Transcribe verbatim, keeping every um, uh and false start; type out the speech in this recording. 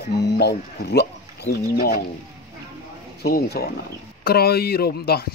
មកក្រក់ធំម៉ងសួងសន ក្រោយរំដោះ។